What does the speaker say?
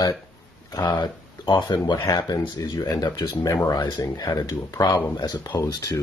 But often what happens is you end up just memorizing how to do a problem as opposed to